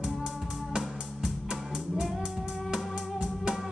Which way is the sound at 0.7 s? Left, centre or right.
Centre.